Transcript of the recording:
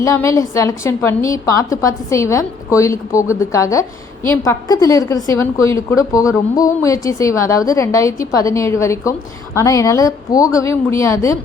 எல்லாமே செலெக்ஷன் பண்ணி பார்த்து பார்த்து செய்வேன் கோயிலுக்கு போகிறதுக்காக. என் பக்கத்தில் இருக்கிற சிவன் கோயிலுக்கு கூட போக ரொம்பவும் முயற்சி செய்வேன். அதாவது 2017 வரைக்கும். ஆனால் என்னால் போகவே முடியாது.